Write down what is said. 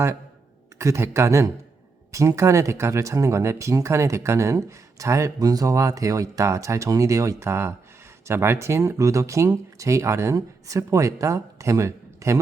그 대가는 빈칸의 대가를 찾는 건데 빈칸의 대가는 잘 문서화되어 있다. 잘 정리되어 있다. 자, 말틴 루더 킹 JR은 슬퍼했다. Them을.